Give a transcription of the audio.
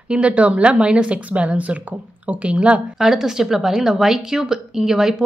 இந்த டேர்மில் minus X balance இருக்கும். ஓகேங்களா? அடுத்த ஸ்டெப்பில் பாருங்கள், இந்த y cube இங்கே y.